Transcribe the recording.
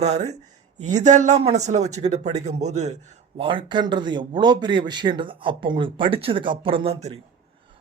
இதெல்லாம் மனசில் வச்சுக்கிட்டு படிக்கும்போது வாழ்க்கைன்றது எவ்வளோ பெரிய விஷயன்றது அப்போ உங்களுக்கு படித்ததுக்கு அப்புறம் தான் தெரியும்.